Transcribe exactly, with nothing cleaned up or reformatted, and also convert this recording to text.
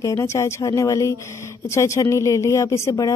गए ना, चाय छानने वाली चाय छन्नी ले ली। आप इसे बड़ा।